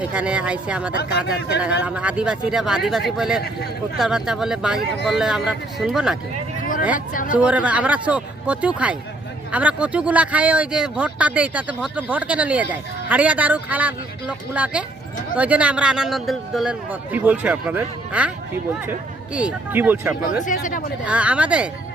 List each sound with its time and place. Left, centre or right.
0.0 s speech: centre
7.3 s speech: centre
20.4 s speech: left
21.0 s speech: centre